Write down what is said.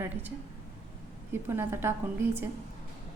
बटाट्याच्या. हे पण आता टाकून घ्यायचे.